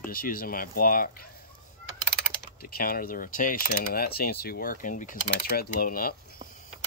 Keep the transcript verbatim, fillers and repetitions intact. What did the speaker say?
Just using my block to counter the rotation, and that seems to be working because my thread's loading up.